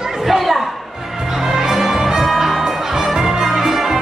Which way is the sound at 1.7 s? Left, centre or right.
Centre.